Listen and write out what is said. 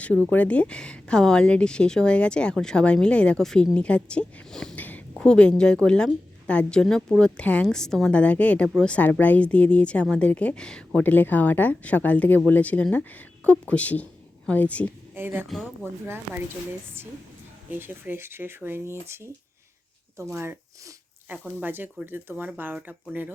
শুরু করে দিয়ে খাওয়া অলরেডি শেষও হয়ে গেছে। এখন সবাই মিলে এই দেখো ফিরনি খাচ্ছি, খুব এনজয় করলাম। তার জন্য পুরো thanks তোমার দাদাকে, এটা পুরো সারপ্রাইজ দিয়ে দিয়েছে আমাদেরকে হোটেলে খাওয়াটা, সকাল থেকে বলেছিল না, খুব খুশি হয়েছি। এই দেখো বন্ধুরা, বাড়ি চলে এসেছি, এসে ফ্রেশ ট্রেশ হয়ে নিয়েছি। তোমার এখন বাজে ঘড়িতে তোমার 12টা 15।